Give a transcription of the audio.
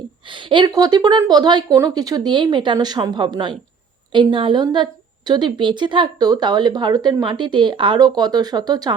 এর ক্ষতিপূরণ বোধহয় কোনো কিছু দিয়েই মেটানো সম্ভব নয়। এই নালন্দা যদি বেঁচে থাকতো তাহলে ভারতের মাটিতে আরও কত শত।